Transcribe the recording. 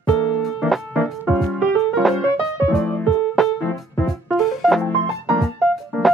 (no speech)